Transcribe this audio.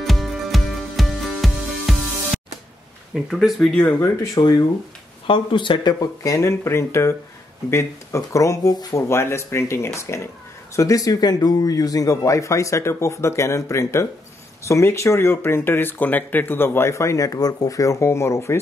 In today's video, I'm going to show you how to set up a Canon printer with a Chromebook for wireless printing and scanning. So this you can do using a Wi-Fi setup of the Canon printer. So make sure your printer is connected to the Wi-Fi network of your home or office.